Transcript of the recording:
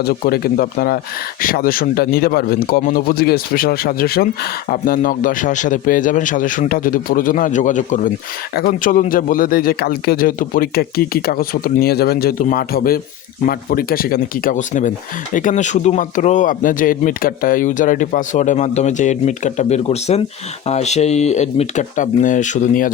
যোগাযোগ করে কিন্তু আপনারা সাজেশনটা নিতে পারবেন। কমন উপযোগী স্পেশাল সাজেশন আপনার নগদ সাথে পেয়ে যাবেন। সাজেশনটা যদি প্রয়োজন হয় যোগাযোগ করবেন। এখন চলুন যে বলে দেই যে কালকে যেহেতু পরীক্ষা, কী কী কাগজপত্র নিয়ে যাবেন, যেহেতু মাঠ হবে, মাঠ পরীক্ষা, সেখানে কী কাগজ নেবেন। এখানে শুধুমাত্র আপনার যে অ্যাডমিট কার্ডটা, ইউজার আইডি পাসওয়ার্ডের মাধ্যমে যে অ্যাডমিট কার্ডটা বের করছেন, সেই অ্যাডমিট কার্ডটা আপনি শুধু নিয়ে।